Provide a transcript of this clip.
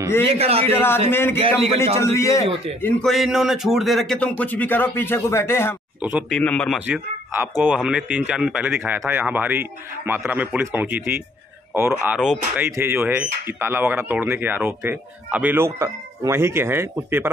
ये इनका लीडर आदमी है, इनकी कंपनी चल रही है, इनको इन्होंने छूट दे रखी, तुम कुछ भी करो, पीछे को बैठे हम। दोस्तों 3 नंबर मस्जिद आपको हमने 3-4 दिन पहले दिखाया था। यहाँ भारी मात्रा में पुलिस पहुंची थी और आरोप कई थे जो है कि ताला वगैरह तोड़ने के आरोप थे। अब ये लोग वहीं के हैं, कुछ पेपर।